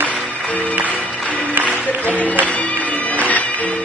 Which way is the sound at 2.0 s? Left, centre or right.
Left.